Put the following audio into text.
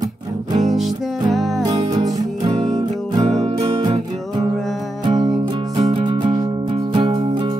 I wish that I could see the world through your eyes.